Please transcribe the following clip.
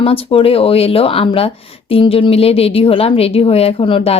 নামাজ পড়ে ও এলো, আমরা তিনজন মিলে রেডি হলাম। রেডি হয়ে এখন ওর দাদা।